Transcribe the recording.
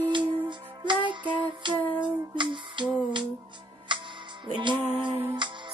Like I felt before when I.